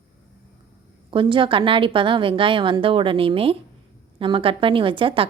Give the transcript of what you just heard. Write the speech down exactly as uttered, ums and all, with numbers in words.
கொஞ்சம் கண்ணாடி பதம் வெங்காயம் வந்த உடனேயுமே நம்ம கட் பண்ணி வச்ச தக்.